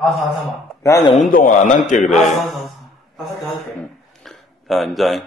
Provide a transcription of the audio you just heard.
알았어, 알았어, 잠깐만. 그냥 운동을 안 한 게 그래. 알았어, 알았어, 알았어. 다섯 개, 다섯 개. 자, 이제.